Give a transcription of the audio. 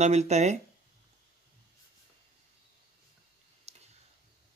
मिलता है।